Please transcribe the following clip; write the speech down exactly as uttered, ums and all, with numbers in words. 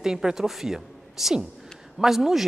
Tem hipertrofia. Sim, mas no